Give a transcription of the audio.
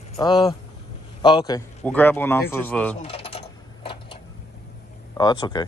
Oh, okay. We'll grab one off of. Oh, that's okay.